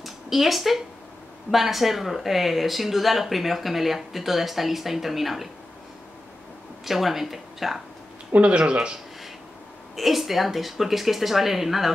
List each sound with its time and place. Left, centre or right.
0.0 s speech: centre
6.8 s speech: centre
8.4 s speech: right
9.9 s speech: centre